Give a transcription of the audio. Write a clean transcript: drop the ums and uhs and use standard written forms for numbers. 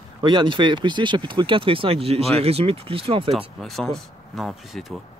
Regarde, il fallait préciser chapitre 4 et 5. J'ai résumé toute l'histoire en fait. Attends, Maxence. Non, en plus c'est toi.